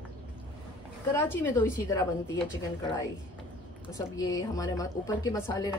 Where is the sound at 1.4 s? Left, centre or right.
Centre.